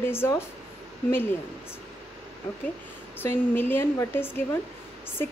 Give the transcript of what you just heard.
Is of millions. Okay, so in million what is given?